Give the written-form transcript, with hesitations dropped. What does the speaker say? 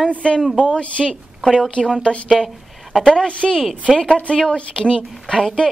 感染防止、これを基本として新しい生活様式に変えて。